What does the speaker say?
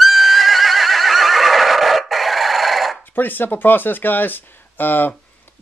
It's a pretty simple process, guys.